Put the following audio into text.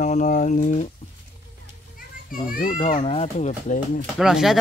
Nó như ví dụ đó na tôi gặp lên. Nó là sẽ.